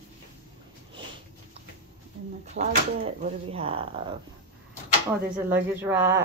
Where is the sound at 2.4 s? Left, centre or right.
Right.